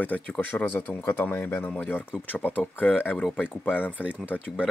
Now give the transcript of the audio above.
Folytatjuk a sorozatunkat, amelyben a magyar klubcsapatok európai kupa ellenfelét mutatjuk be.